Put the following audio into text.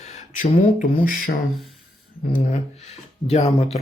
Чому? Тому що діаметр.